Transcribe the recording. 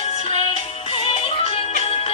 Sleigh. Hey, jingle.